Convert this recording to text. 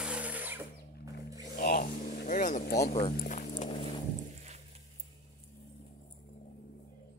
Oh, right on the bumper.